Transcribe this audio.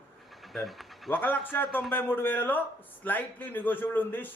Done. 1,93,000లో slightly negotiable ఉంది.